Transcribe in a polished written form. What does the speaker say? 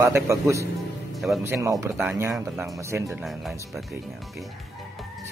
Atek bagus. Sahabat mesin mau bertanya tentang mesin dan lain-lain sebagainya, oke.